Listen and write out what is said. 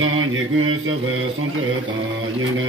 ཉེས་ཀུན་སེལ་བའི་བསང་མཆོད་དང་། དབྱིངས་ནས།